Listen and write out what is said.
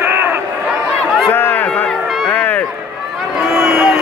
Все, ей!